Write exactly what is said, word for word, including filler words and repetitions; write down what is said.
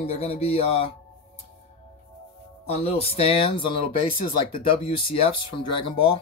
They're gonna be uh, on little stands, on little bases, like the W C Fs from Dragon Ball.